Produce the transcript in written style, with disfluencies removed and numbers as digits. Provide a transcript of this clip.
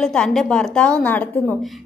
തന്റെ ഭർത്താവ് നടത്തുന്നു.